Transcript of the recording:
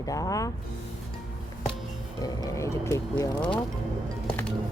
네, 이렇게 있고요.